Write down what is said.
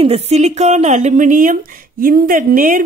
இந்த silicon aluminium இந்த நேர்.